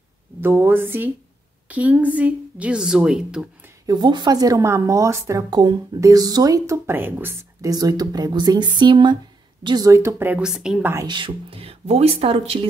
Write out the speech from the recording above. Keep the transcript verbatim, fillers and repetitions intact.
doze, quinze, dezoito. Eu vou fazer uma amostra com dezoito pregos, dezoito pregos em cima, dezoito pregos embaixo. Vou estar utilizando